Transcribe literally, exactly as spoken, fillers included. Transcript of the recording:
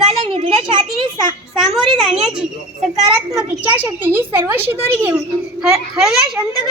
जगाला निधड्या छातीने सा सामोरे जाण्याची सकारात्मक इच्छाशक्ती ही सर्व शिदोरी घेऊन हळ हळव्या.